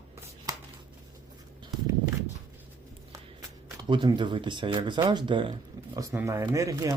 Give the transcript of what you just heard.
Будемо дивитися, як завжди, основна енергія.